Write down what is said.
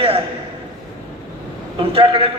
आहे. तुमच्याकडे.